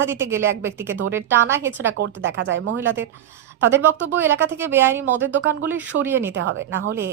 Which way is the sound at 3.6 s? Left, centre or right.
Centre.